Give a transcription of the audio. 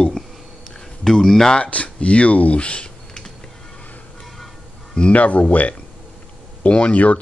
Do not use NeverWet on your